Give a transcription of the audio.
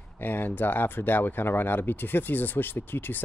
And after that, we kind of ran out of B250s and switched to the Q270.